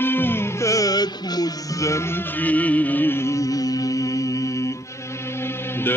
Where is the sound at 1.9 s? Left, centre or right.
Left.